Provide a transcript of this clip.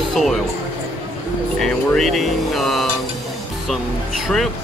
Soil. And we're eating some shrimp.